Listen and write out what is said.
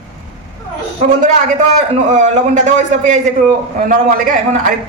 তো বন্ধুরা, আগে তো লবণটা দেওয়া হয়েছিল পেঁয়াজ একটু নরম হওয়ার লেগে, এখন আরেকটু।